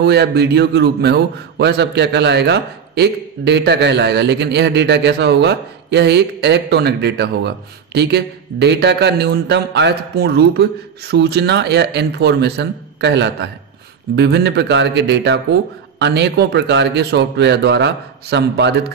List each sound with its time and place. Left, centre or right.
0.0 s a man's voice: right